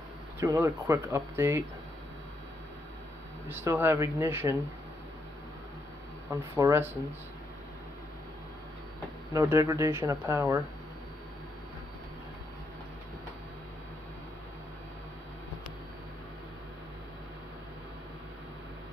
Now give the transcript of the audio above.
Do another quick update. We still have ignition on fluorescence. No degradation of power.